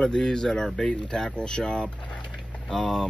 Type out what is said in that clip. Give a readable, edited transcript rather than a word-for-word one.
Of these at our bait and tackle shop.